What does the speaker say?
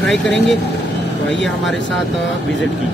Try करेंगे। तो आइए हमारे साथ विजिट कीजिए।